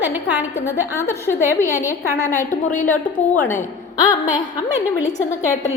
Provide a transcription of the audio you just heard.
തന്നെ കാണിക്കുന്നത് ആദർശ് ദേവയാനിയെ കാണാനായിട്ട് മുറിയിലോട്ട് പോവാണ്. ആ അമ്മ എന്നെ വിളിച്ചെന്ന് കേട്ടല്ലോ.